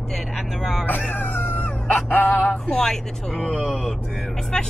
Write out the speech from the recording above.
Did and the Rari. Quite the tour. Oh dear. Especially.